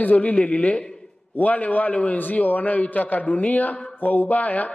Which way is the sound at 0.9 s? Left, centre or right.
Centre.